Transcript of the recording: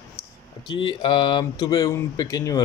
Aquí tuve un pequeño